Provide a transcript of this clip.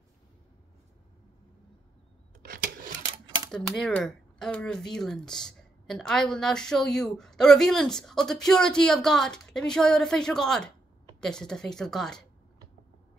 The mirror, a revealance. And I will now show you the revealance of the purity of God. Let me show you the face of God. This is the face of God.